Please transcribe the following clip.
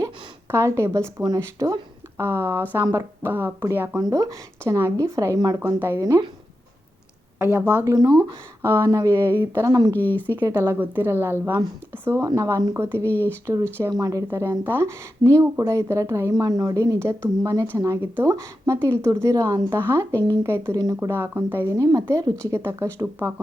1/4 table ಸ್ಪೂನಷ್ಟು ಸಾಂಬಾರು ಪುಡಿ ಹಾಕ್ಕೊಂಡು ಚೆನ್ನಾಗಿ ಫ್ರೈ ಮಾಡ್ಕೊತಾ ಇದ್ದೀನಿ. ಯಾವಾಗ್ಲೂ ನಾವು ಈ ಥರ ನಮ್ಗೆ ಈ ಸೀಕ್ರೆಟ್ ಎಲ್ಲ ಗೊತ್ತಿರಲ್ಲ ಅಲ್ವಾ? ಸೊ ನಾವು ಅನ್ಕೋತೀವಿ ಎಷ್ಟು ರುಚಿಯಾಗಿ ಮಾಡಿರ್ತಾರೆ ಅಂತ. ನೀವು ಕೂಡ ಈ ಥರ ಟ್ರೈ ಮಾಡಿ ನೋಡಿ, ನಿಜ ತುಂಬಾ ಚೆನ್ನಾಗಿತ್ತು. ಮತ್ತು ಇಲ್ಲಿ ತುರಿದಿರೋ ಅಂತಹ ತೆಂಗಿನಕಾಯಿ ತುರಿನೂ ಕೂಡ ಹಾಕ್ಕೊತಾ ಇದ್ದೀನಿ. ಮತ್ತು ರುಚಿಗೆ ತಕ್ಕಷ್ಟು ಉಪ್ಪು.